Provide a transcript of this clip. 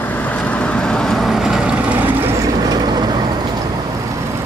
(no speech)